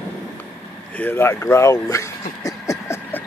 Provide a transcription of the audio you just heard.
Hear that growl?